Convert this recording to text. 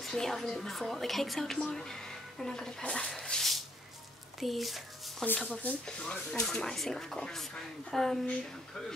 In the oven for the cake sale tomorrow, and I'm going to put these on top of them and some icing, of course.